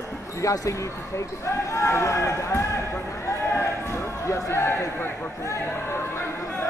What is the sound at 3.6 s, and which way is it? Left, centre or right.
Crowd, left.